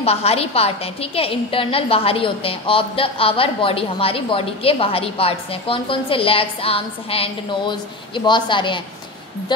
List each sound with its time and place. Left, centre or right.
0.0 s a woman's voice: left